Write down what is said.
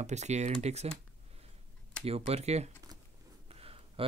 पे इसकी air Intex है, ये ऊपर के।